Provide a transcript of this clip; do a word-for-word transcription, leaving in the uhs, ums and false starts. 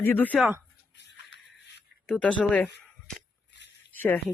Дідуся. Тут жили ще.